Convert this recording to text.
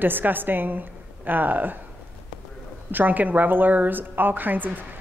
Disgusting, drunken revelers, all kinds of.